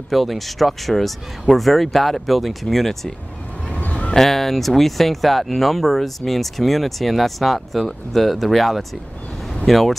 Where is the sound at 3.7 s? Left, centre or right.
Left.